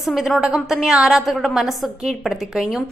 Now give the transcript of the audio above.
ഇതിനോടകം തന്നെ ആരാധകരുടെ മനസ്സ് കീഴ്പ്പെടുത്തി കഴിഞ്ഞു.